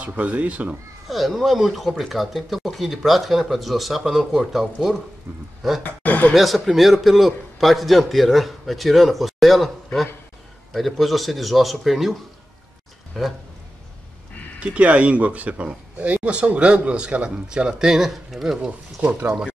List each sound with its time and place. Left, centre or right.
0.0 s speech: right
1.0 s speech: centre
5.9 s a sound: left
6.3 s speech: centre
10.7 s speech: centre
14.6 s speech: right